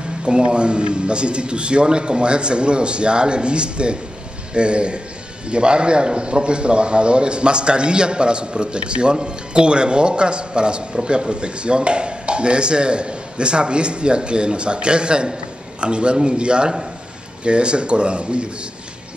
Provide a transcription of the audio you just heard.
Como en las instituciones, como es el Seguro Social, el ISSSTE, llevarle a los propios trabajadores mascarillas para su protección, cubrebocas para su propia protección de esa bestia que nos aqueja a nivel mundial, que es el coronavirus.